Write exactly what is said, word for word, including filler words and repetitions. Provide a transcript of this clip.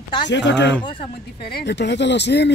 Siento que cosa muy diferente. El planeta de los simios.